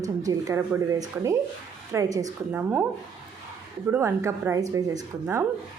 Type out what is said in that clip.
కొంచెం జీలకర్ర పొడి వేసుకొని ఫ్రై చేసుకుందాము. ఇప్పుడు 1 కప్ రైస్ వేసేసుకుందాం.